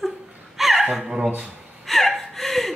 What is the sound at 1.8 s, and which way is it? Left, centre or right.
Gasp, centre.